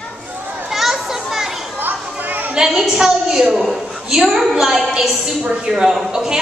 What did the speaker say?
Tell somebody. Let me tell you, you're like a superhero, okay?